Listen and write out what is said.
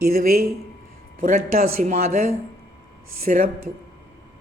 இதுவே புரட்டாசி மாத சிறப்பு.